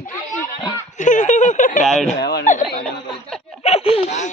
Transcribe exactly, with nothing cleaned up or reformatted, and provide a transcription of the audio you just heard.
Ravid.